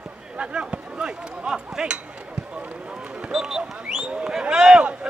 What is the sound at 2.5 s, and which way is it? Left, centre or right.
Run, right.